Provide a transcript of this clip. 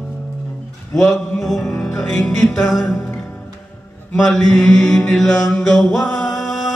Huwag mong kainggitan, mali nilang gawa.